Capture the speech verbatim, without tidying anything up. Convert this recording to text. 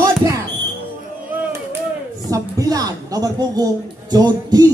Godel. Sembilan nomor punggung Jody.